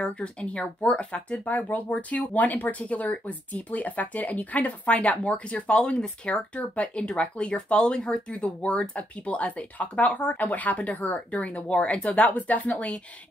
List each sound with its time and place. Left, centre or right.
0.0 s speech: left
6.3 s speech: left
11.6 s speech: left